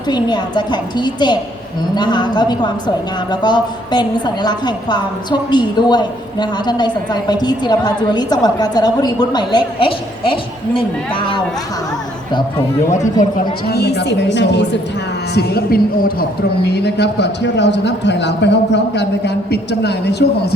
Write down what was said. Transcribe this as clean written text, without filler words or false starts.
ตรินเนี่ยจะแข่งที่ 7 นะคะ ก็มีความสวยงามแล้วก็เป็นสัญลักษณ์แห่งความโชคดีด้วยนะคะ ท่านใดสนใจไปที่จิรภาจิวเวลรี่จังหวัดกาญจนบุรีบูธหมายเลข HH19 ค่ะ ครับผมเดี๋ยวว่าที่พลคอลเลกชันนะครับ 20 ในวินาที โซน สุดท้าย ศิลปินโอท็อปตรงนี้นะครับ ก่อนที่เราจะนับถอยหลังไปพร้อมๆกันในการปิดจำหน่ายในช่วงของ